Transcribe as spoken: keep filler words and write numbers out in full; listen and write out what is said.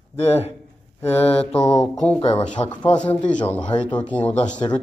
で、えっと、今回はひゃくパーセント以上の配当金を出してる。